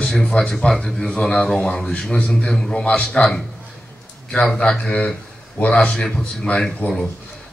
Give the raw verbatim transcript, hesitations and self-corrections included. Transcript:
Face parte din zona Romanului și noi suntem romașcani, chiar dacă orașul e puțin mai încolo.